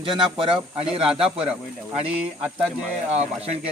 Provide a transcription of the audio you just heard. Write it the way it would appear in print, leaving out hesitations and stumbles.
अंजना परब आणि राधा परब आणि आता जे भाषण केले.